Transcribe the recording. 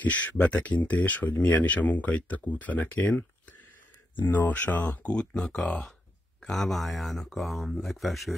Kis betekintés, hogy milyen is a munka itt a kút fenekén. Nos, a kútnak a kávájának a legfelső